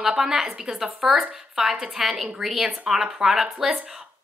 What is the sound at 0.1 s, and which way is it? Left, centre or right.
Speech, centre.